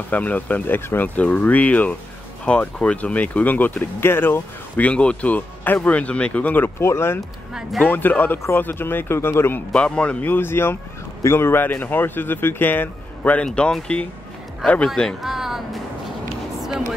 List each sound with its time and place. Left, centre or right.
0.1 s speech: centre
7.2 s speech: centre
7.8 s speech: left
9.8 s speech: centre
15.2 s music: centre